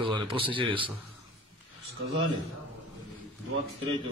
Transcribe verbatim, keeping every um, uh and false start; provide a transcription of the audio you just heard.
Сказали, просто интересно. Сказали, двадцать третьего.